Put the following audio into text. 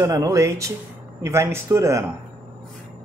Adicionando o leite e vai misturando, ó.